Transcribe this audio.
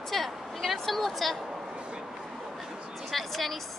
I'm gonna have some water. Do you like to see any